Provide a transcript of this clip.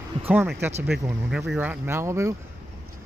McCormick, that's a big one. Whenever you're out in Malibu,